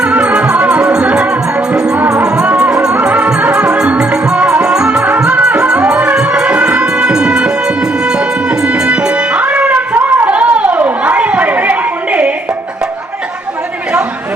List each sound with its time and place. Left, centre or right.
0.0 s music: right